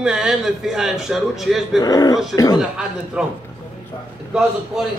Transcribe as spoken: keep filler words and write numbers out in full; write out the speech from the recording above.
מהם לפי האפשרות שיש בכוחו של כל אחד לתרום. It goes according.